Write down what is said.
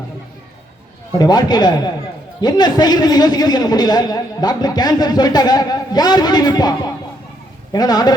என்னுடைய வாழ்க்கையில என்ன செய்யறதுன்னு யோசிக்கிறதுக்கு எனக்கு முடியல. டாக்டர் கேன்சர் சொல்லிட்டாங்க, யார் விடுவிப்பா? ஏன்னா ஆண்டவர்.